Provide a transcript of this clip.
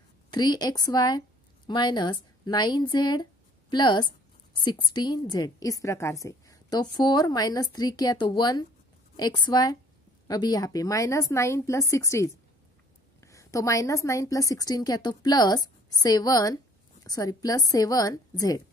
3xy minus 9z plus 16z, इस प्रकार से। तो 4 माइनस 3 किया तो 1xy। अभी यहाँ पे -9 प्लस 16, तो -9 प्लस 16 किया तो +7, sorry, +7z।